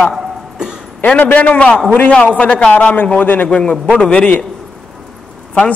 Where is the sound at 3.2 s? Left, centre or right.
Left.